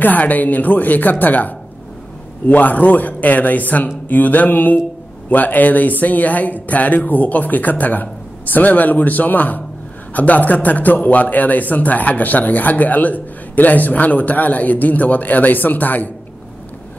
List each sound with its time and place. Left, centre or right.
0.0 s speech: left